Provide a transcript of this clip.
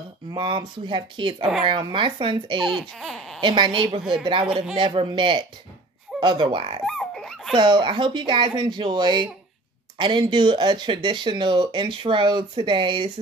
Moms who have kids around my son's age in my neighborhood that I would have never met otherwise. So I hope you guys enjoy. I didn't do a traditional intro today. This